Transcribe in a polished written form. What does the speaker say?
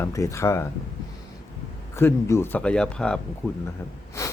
เทท่า ขึ้นอยู่ศักยภาพของคุณนะครับ